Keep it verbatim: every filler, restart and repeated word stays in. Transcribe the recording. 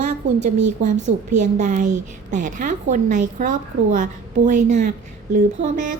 ว่าคุณจะมีความสุขเพียงใด แต่ถ้าคนในครอบครัวป่วยหนัก หรือพ่อแม่